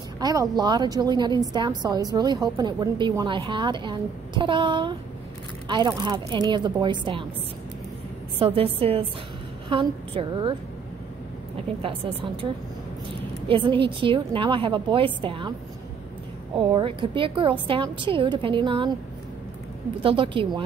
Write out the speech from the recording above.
I have a lot of Julie Nutting stamps, so I was really hoping it wouldn't be one I had, and ta-da! I don't have any of the boy stamps. So this is Hunter. I think that says Hunter. Isn't he cute? Now I have a boy stamp, or it could be a girl stamp too, depending on the look you want.